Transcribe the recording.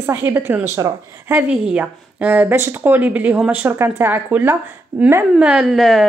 صاحبه المشروع. هذه هي. باش تقولي بلي هما الشركة نتاعك ولا même.